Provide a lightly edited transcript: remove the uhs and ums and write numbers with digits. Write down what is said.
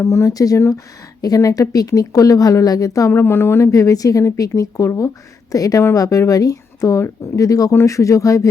মনে হচ্ছে যেন এখানে একটা পিকনিক করলে ভালো লাগে। তো আমরা মনে মনে ভেবেছি এখানে পিকনিক করব। তো এটা আমার বাপের বাড়ি। তো যদি কখনো সুযোগ হয়।